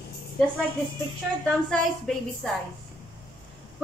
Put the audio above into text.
Just like this picture, thumb size, baby size.